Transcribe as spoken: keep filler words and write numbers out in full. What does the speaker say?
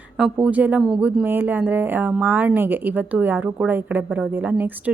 ನಾವು ಪೂಜೆ ಎಲ್ಲ ಮುಗಿದ ಮೇಲೆ, ಅಂದರೆ ಮಾರನೆಗೆ, ಇವತ್ತು ಯಾರೂ ಕೂಡ ಈ ಕಡೆ ಬರೋದಿಲ್ಲ. ನೆಕ್ಸ್ಟ್.